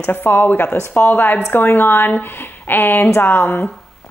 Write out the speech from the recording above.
Into fall, we got those fall vibes going on, and